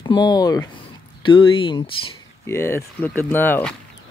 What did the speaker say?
Small, 2 inch. Yes, look at now.